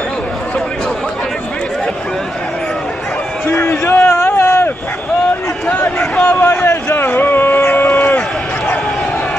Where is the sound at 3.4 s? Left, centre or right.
Left.